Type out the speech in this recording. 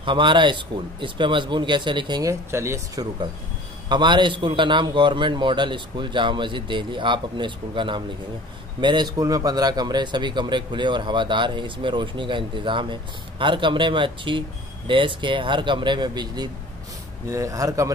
हमारा स्कूल, इस पे मजमून कैसे लिखेंगे, चलिए शुरू करते हैं। हमारे स्कूल का नाम government model school Jama Masjid Delhi. आप अपने स्कूल का नाम लिखेंगे। मेरे स्कूल में 15 कमरे, सभी कमरे खुले और हवादार है। इसमें रोशनी का इंतज़ाम है। हर कमरे में अच्छी डेस्क है। हर कमरे में बिजली, हर कमरे।